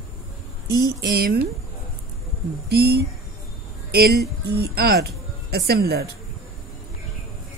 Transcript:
EMBLER, assembler.